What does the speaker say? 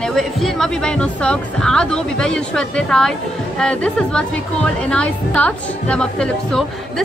واقفين ما بيبينوا ال socks، قعدوا ببين شوية détail. This is what we call a nice touch لما بتلبسوا.